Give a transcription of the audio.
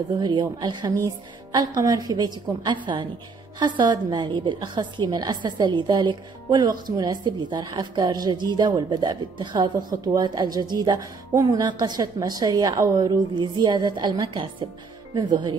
ظهر يوم الخميس القمر في بيتكم الثاني، حصاد مالي بالأخص لمن أسس لذلك، والوقت مناسب لطرح أفكار جديدة والبدء باتخاذ الخطوات الجديدة ومناقشة مشاريع أو عروض لزيادة المكاسب. من ظهر.